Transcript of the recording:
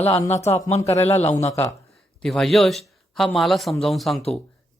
मला अन्नाचा अपमान करायला लावू नका. तेव्हा यश हा माला समजावून सांगतो.